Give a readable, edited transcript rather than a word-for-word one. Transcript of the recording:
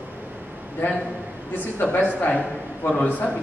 Then this is the best time for Orissa.